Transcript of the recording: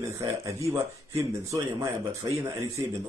бен Хая Авива, Фим бен Соня, Майя бат Фаина, Алексей бен